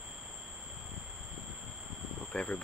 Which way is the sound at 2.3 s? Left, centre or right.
Left.